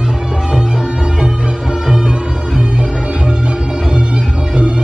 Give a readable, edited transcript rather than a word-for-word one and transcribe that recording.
(no speech)